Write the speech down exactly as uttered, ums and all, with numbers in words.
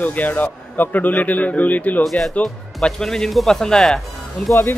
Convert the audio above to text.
हो गया, doctor Doolittle Doolittle हो गया। तो बचपन में जिनको पसंद आया, उनको अभी।